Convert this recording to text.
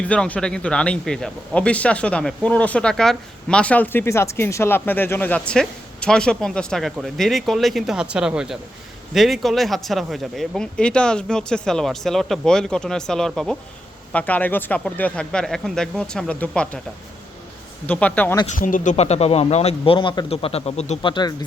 স্লিভসের অংশটা কিন্তু রানিং পেয়ে যাব। অবিশ্বাস্য দামে 1500 টাকার মাশাল থ্রি পিস আজকে ইনশাল্লাহ আপনাদের জন্য যাচ্ছে 650 টাকা করে। দেরি করলেই কিন্তু হাতছাড়া হয়ে যাবে, দেরি করলেই হাতছাড়া হয়ে যাবে। এবং এটা আসবে হচ্ছে সালোয়ার, সালোয়ারটা বয়েল কটনের সালোয়ার পাবো, বা আড়াই গজ কাপড় দেওয়া থাকবে। আর এখন দেখবো হচ্ছে আমরা দোপাট্টাটা। দোপাট্টা অনেক সুন্দর দোপাট্টা পাবো আমরা, অনেক বড় মাপের দোপাট্টা পাবো। দোপাট্টার।